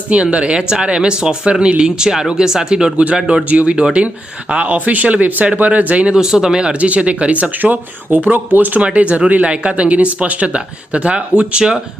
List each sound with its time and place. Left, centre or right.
0.1 s speech: right
3.5 s speech: right
4.7 s speech: right
6.1 s speech: centre
6.7 s speech: right
7.6 s speech: right
8.8 s speech: right